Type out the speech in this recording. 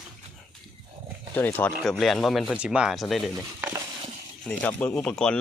เจ้านี่ถอดเกือบแลนว่าแม่นเพิ่นสิมาซะได้เดี๋ยวนี้ นี่ครับเบิ่งอุปกรณ์